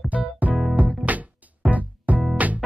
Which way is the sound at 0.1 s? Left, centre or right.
Right.